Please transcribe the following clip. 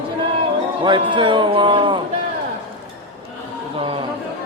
와, 예쁘세요. 와. 예쁘다.